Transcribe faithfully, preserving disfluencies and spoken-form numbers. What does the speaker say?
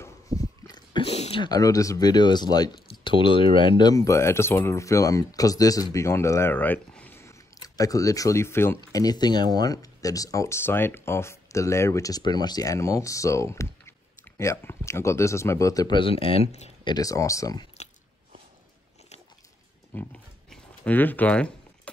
I know this video is like totally random, but I just wanted to film, because this is beyond the lair, right? I could literally film anything I want that is outside of the lair, which is pretty much the animals. So yeah, I got this as my birthday present and it is awesome. And this guy.